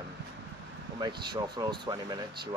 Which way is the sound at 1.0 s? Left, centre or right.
Centre.